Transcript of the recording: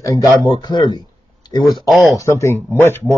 And God more clearly. It was all something much more.